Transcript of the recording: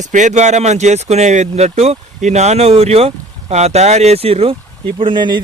Spray ద్వారా మనం చేసుకునేటట్టు ఈ నానో యూరియా తయారు చేసిర్రు. ఇప్పుడు నేను.